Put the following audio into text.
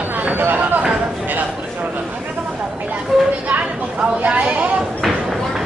El azul es que va a ganar. El azul que gane, porque ya es.